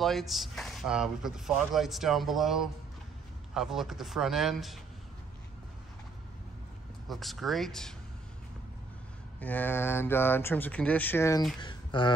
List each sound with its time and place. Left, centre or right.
0.0 s speech: centre
7.1 s speech: centre
9.4 s speech: centre
11.6 s a sound: centre